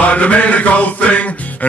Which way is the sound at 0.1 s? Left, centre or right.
Left.